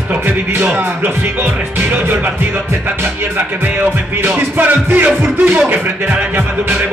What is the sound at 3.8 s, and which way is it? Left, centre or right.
Speech, right.